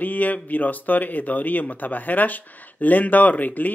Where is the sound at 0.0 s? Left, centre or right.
Left.